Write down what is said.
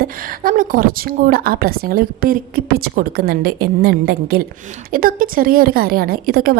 നമ്മൾ കുറച്ചും കൂടെ ആ പ്രശ്നങ്ങൾ പെരുക്കിപ്പിച്ച് കൊടുക്കുന്നുണ്ട് എന്നുണ്ടെങ്കിൽ, ഇതൊക്കെ ചെറിയൊരു കാര്യമാണ്. ഇതൊക്കെ.